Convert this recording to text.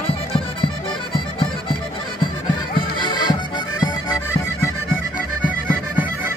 (no speech)